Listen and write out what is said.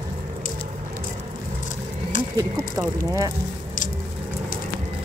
ヘリコプターおるね。